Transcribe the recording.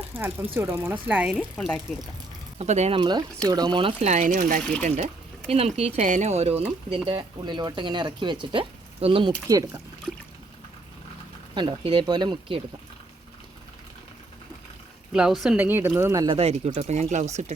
അല്പം സ്യൂഡോമോണസ് ലായനി ഉണ്ടാക്കിയെടുക്കാം. അപ്പോൾ അതേ നമ്മൾ സ്യൂഡോമോണസ് ലായനി ഉണ്ടാക്കിയിട്ടുണ്ട്. ഇനി നമുക്ക് ഈ ചേന ഓരോന്നും ഇതിന്റെ ഉള്ളിലോട്ട് ഇങ്ങനെ ഇറക്കി വെച്ചിട്ട് ഒന്ന് മുക്കിയെടുക്കാം. കണ്ടോ, ഇതേപോലെ മുക്കിയെടുക്കാം. ഗ്ലൗസ് ഉണ്ടെങ്കിൽ ഇടുന്നത് നല്ലതായിരിക്കും കേട്ടോ. അപ്പോൾ ഞാൻ ഗ്ലൗസ്.